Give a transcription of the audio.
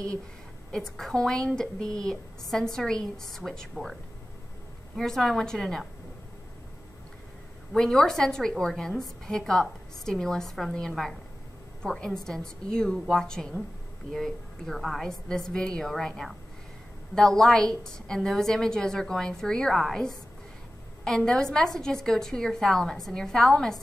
It's coined the sensory switchboard. Here's what I want you to know. When your sensory organs pick up stimulus from the environment, for instance, you watching via your eyes this video right now, the light and those images are going through your eyes, and those messages go to your thalamus, and your thalamus